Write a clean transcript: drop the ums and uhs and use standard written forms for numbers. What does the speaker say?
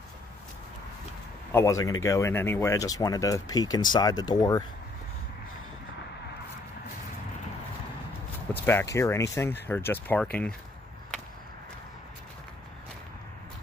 I wasn't going to go in anyway. I just wanted to peek inside the door. What's back here? Anything? Or just parking?